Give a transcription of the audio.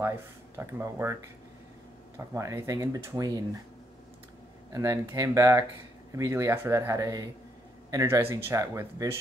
Life, talking about work, talking about anything in between. And then came back immediately after that, had a energizing chat with Vish.